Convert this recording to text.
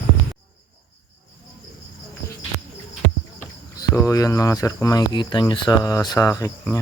So yan mga sir, kung makikita nyo sa socket niya.